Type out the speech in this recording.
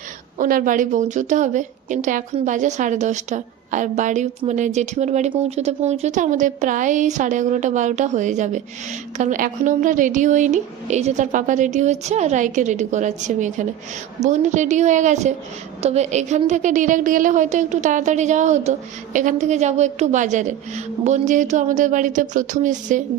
ওনার বাড়ি পৌঁছতে হবে। কিন্তু এখন বাজে 10:30, আর বাড়ি মানে জেঠিমার বাড়ি পৌঁছতে পৌঁছতে আমাদের প্রায় 11:30 12টা হয়ে যাবে। কারণ এখনও আমরা রেডি হইনি। এই যে তার পাপা রেডি হচ্ছে আর রাইকে রেডি করাচ্ছি আমি এখানে। বোন রেডি হয়ে গেছে, তবে এখান থেকে ডিরেক্ট গেলে হয়তো একটু তাড়াতাড়ি যাওয়া হতো। এখান থেকে যাব একটু বাজারে। বোন যেহেতু আমাদের বাড়িতে প্রথম এসছে।